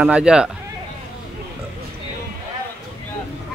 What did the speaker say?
Aja.